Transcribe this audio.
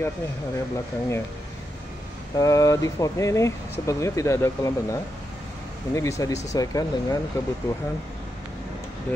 Lihat nih area belakangnya. Defaultnya ini sebetulnya tidak ada kolam renang. Ini bisa disesuaikan dengan kebutuhan.